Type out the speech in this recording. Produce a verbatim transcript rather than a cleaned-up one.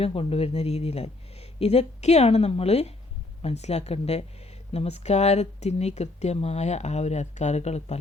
കൊണ്ടുവരുന്ന രീതിയിലായി. ഇതൊക്കെയാണ് നമ്മൾ മനസ്സിലാക്കേണ്ടത്. നമസ്കാരത്തിന് കൃത്യമായ ആ ഒരു അദ്കാറുകൾ.